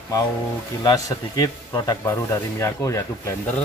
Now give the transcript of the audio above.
Mau kilas sedikit produk baru dari Miyako, yaitu blender.